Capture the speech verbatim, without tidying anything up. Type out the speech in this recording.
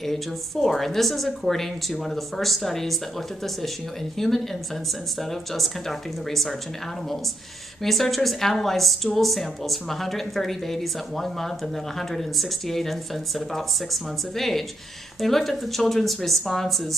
Age of four. And this is according to one of the first studies that looked at this issue in human infants instead of just conducting the research in animals. Researchers analyzed stool samples from a hundred thirty babies at one month and then a hundred sixty-eight infants at about six months of age. They looked at the children's responses